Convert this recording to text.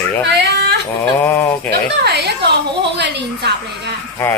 咯。係啊。哦，OK。咁都係一個好好嘅練習嚟嘅。係。